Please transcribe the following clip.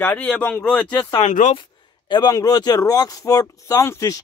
গাড়ি এবং রয়েছে সানরুফ এবং রয়েছে Roxford sound system.